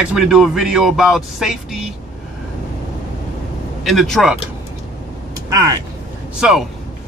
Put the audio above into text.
Asked me to do a video about safety in the truck. All right, so